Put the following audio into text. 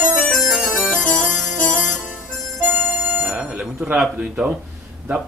Ele é muito rápido, então dá.